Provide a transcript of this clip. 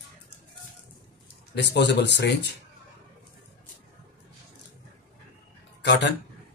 Disposable syringe, cotton.